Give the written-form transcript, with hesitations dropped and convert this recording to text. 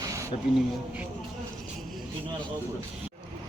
Happy New Year.